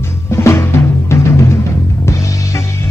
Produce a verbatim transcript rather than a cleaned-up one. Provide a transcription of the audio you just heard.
(no speech)